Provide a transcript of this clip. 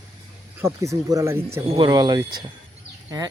সব কিছু উপরওয়ালার ইচ্ছা। উপরওয়ালার ইচ্ছা। হ্যাঁ।